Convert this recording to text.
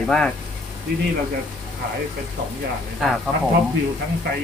มาก ที่นี่เราจะขายเป็นสองอย่างเลย ครับ ทั้ง ผม top view ทั้งไซ